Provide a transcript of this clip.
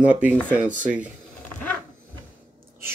Not being fancy.